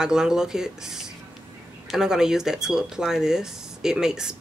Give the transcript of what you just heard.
My Glamglow kits. And I'm going to use that to apply this. It makes